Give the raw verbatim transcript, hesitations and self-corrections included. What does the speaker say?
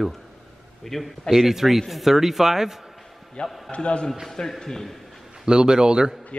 We do. eighty-three thirty-five? Yep, two thousand thirteen. A little bit older.